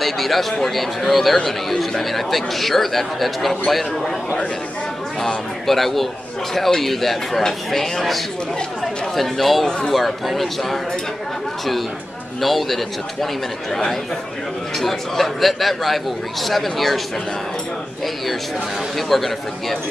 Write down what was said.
They beat us 4 games in a row, they're going to use it. I mean, I think, sure, that's going to play an important part in it. But I will tell you that for our fans to know who our opponents are, to know that it's a 20-minute drive, to that rivalry 7 years from now, 8 years from now, people are going to forget.